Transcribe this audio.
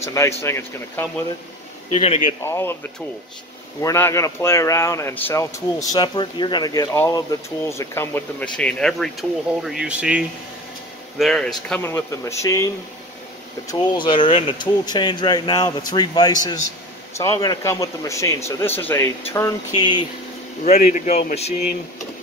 A nice thing that's going to come with it. You're going to get all of the tools. We're not going to play around and sell tools separate. You're going to get all of the tools that come with the machine. Every tool holder you see there is coming with the machine. The tools that are in the tool change right now, the three vices, it's all going to come with the machine. So this is a turnkey, ready to go machine.